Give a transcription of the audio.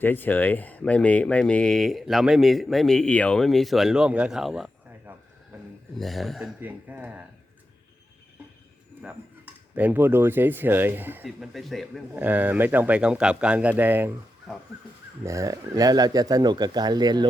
เฉยๆไม่มีเราไม่มีเอี่ยวไม่มีส่วนร่วมกับเขาอะ ใช่ครับ มัน นะฮะ มันเป็นเพียงแค่ แบบ เป็นผู้ดูเฉย จิตมันไปเสพเรื่องพวก ๆไม่ต้องไปกำกับการแสดง ครับ นะฮะแล้วเราจะสนุกกับการเรียนรู้